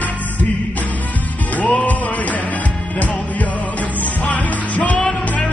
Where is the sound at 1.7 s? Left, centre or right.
Left.